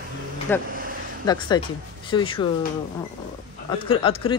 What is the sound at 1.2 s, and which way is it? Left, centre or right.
Speech, centre.